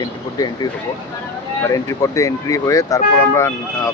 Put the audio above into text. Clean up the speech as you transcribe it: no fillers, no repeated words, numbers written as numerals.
Entry পথ দিয়ে entry হবো। আর এন্ট্রি পথ দিয়ে এন্ট্রি হয়ে তারপর আমরা